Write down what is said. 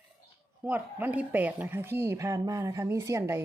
งวดวันที่ 8 นะคะ ที่ผ่านมานะคะ มีเซียนใด